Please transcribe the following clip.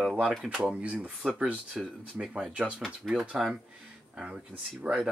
A lot of control. I'm using the flippers to make my adjustments real time. We can see right